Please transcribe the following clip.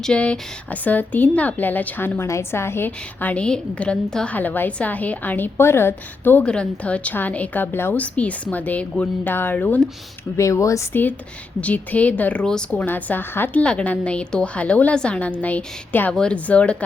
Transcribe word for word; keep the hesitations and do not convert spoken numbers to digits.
जय असं तीनदा आपल्याला छान म्हणायचं आहे आणि ग्रंथ हलवायचा आहे आणि परत तो ग्रंथ छान एका ब्लाऊज पीसमध्ये गुंडाळून व्यवस्थित जिथे दररोज कोणाचा हात लागणार नाही, तो हलवला जाणार नाही, त्यावर जड.